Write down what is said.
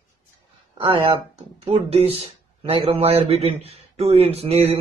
I have put this nichrome wire between 2 ends.